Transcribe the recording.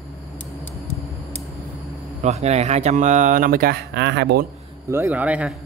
Rồi cái này 250k A24, lưỡi của nó đây ha.